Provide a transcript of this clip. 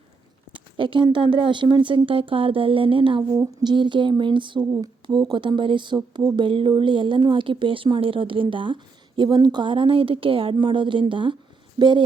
ಯಾಕೆ ಅಂತಂದರೆ ಹಸಿಮೆಣ್ಸಿನ್ಕಾಯಿ ಖಾರದಲ್ಲೇ ನಾವು ಜೀರಿಗೆ, ಮೆಣಸು, ಉಪ್ಪು, ಕೊತ್ತಂಬರಿ ಸೊಪ್ಪು, ಬೆಳ್ಳುಳ್ಳಿ ಎಲ್ಲನೂ ಹಾಕಿ ಪೇಸ್ಟ್ ಮಾಡಿರೋದ್ರಿಂದ ಈ ಒಂದು ಖಾರನ ಇದಕ್ಕೆ ಆ್ಯಡ್ ಮಾಡೋದ್ರಿಂದ ಬೇರೆ.